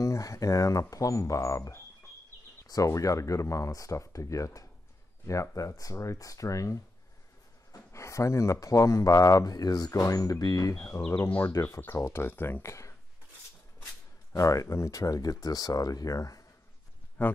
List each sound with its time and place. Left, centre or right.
0.0 s speech: left
11.2 s speech: left
12.0 s speech: left
14.3 s speech: left
17.2 s speech: left